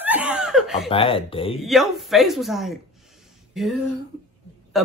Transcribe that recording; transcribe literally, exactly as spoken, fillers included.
A bad day? Your face was like, yeah. A